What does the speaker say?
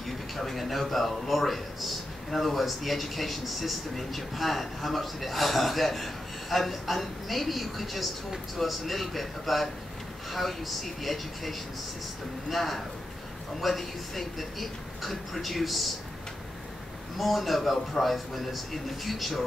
You becoming a Nobel laureate. In other words, the education system in Japan, how much did it help you then? And maybe you could just talk to us a little bit about how you see the education system now and whether you think that it could produce more Nobel Prize winners in the future.